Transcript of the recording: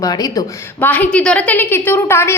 ಮಾಡಿದ್ದು, ಮಾಹಿತಿ ದೊರೆತಲ್ಲಿ ಕಿತ್ತೂರು ಠಾಣೆ.